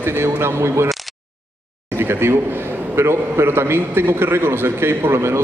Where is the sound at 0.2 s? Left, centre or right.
Right.